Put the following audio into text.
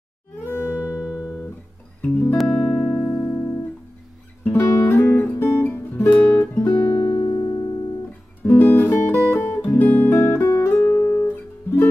(no speech)